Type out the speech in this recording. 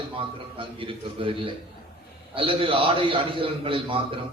மாத்திரம் தங்கியிருப்பதில்லை, அல்லது ஆடை அணிகலன்களில் மாத்திரம்.